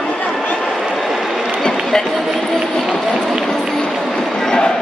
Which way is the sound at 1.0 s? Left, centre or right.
Centre.